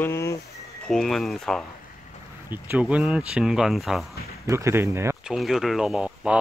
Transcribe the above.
봉은사, 이쪽은 진관사, 이렇게 돼 있네요. 종교를 넘어